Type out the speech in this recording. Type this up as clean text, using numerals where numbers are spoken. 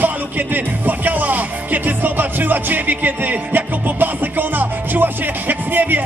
Balu, kiedy płakała, kiedy zobaczyła ciebie, kiedy jako bobasek ona czuła się jak w niebie.